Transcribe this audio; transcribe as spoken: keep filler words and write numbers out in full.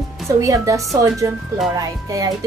So we have the sodium chloride. Kaya ito